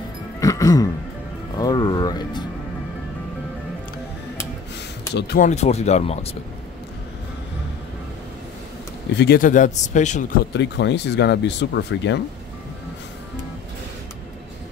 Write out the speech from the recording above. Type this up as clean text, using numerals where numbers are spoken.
Alright. So $240 max bet. If you get that special 3 coins, it's gonna be super free game.